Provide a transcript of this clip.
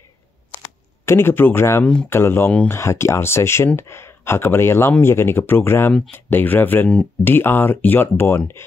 Kani ke program kalalong haki R session hakabalayalam ya kani ke program dari Reverend Dr. Yotbon.